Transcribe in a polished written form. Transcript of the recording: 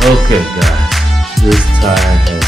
Okay guys, this tire has